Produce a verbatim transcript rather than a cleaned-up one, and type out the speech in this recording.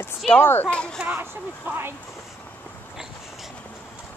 It's She knows dark. Krav Maga. She'll be fine.